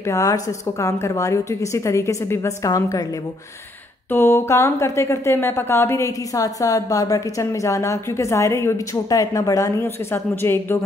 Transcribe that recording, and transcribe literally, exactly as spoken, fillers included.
प्यार से इसको काम करवा रही होती हूँ, किसी तरीके से भी बस काम कर ले वो। तो काम करते करते मैं पका भी रही थी साथ साथ, बार बार किचन में जाना, क्योंकि ज़ाहिर है ये भी छोटा है, इतना बड़ा नहीं है, उसके साथ मुझे एक दो।